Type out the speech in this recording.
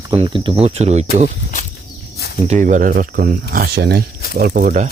লটকন কিন্তু প্রচুর হইতো, কিন্তু এবার লটকন আসে নাই, অল্প কটা।